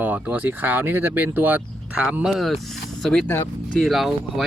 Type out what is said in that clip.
ตัวสีขาวนี่ก็จะเป็นตัว timer switch นะครับ ที่เราเอาไว้